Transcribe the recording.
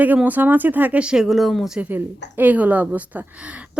থেকে মোছামাছি থাকে সেগুলোও মুছে ফেলি। এই হলো অবস্থা। তো।